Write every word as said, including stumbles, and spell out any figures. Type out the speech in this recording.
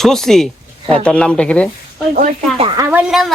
সুশ্রী, হ্যাঁ, তোর নামটা কি রে? আমার নাম।